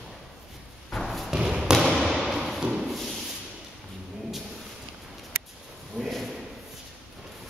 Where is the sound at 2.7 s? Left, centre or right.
Centre.